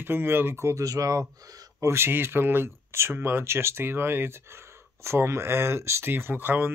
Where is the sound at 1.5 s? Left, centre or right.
Right.